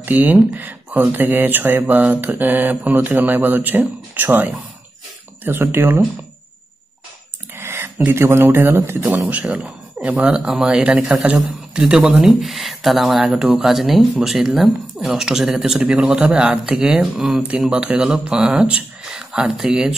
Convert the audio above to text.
3, 15 থেকে 6 বা 15 থেকে 9 বাদ হচ্ছে 6, 63 হলো। দ্বিতীয় বন্ধনী উঠে গেল, তৃতীয় বন্ধনী বসে গেল। এবার আমার এটা কার কাজ হবে? তৃতীয় বন্ধনী, তাহলে আমার আগেটুকু কাজ নেই, বসিয়ে দিলাম। 88 থেকে 63 বিয়োগ করলে কত হবে? 8 থেকে 3 বাদ হয়ে গেল 5, 8 থেকে